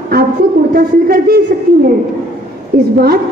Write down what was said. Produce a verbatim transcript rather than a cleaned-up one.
आपको कुर्ता सिलकर दे सकती हैं। इस बात।